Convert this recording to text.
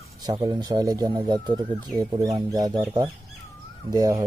Succulent সয়েলের জন্য যতটুকু যে পরিমাণ যা দরকার দেওয়া হয়ে।